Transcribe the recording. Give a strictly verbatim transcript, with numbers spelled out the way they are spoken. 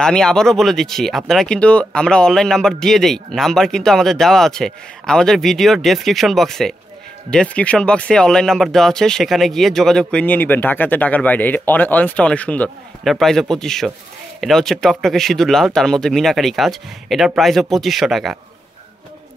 আমি আবারও বলে দিচ্ছি, আপনারা কিন্তু আমরা অনলাইন নাম্বার দিয়ে দেই, নাম্বার কিন্তু আমাদের দেওয়া আছে আমাদের ভিডিওর ডেসক্রিপশন বক্সে, ডেসক্রিপশন বক্সে অনলাইন নাম্বার দেওয়া আছে, সেখানে গিয়ে যোগাযোগ করে নিয়ে নেবেন ঢাকাতে, ঢাকার বাইরে। এই অরেঞ্জটা অনেক সুন্দর, এটার প্রাইসও পঁচিশশো। এটা হচ্ছে টকটকে সিঁদুর লাল, তার মধ্যে মিনাকারি কাজ, এটার প্রাইসও পঁচিশশো টাকা।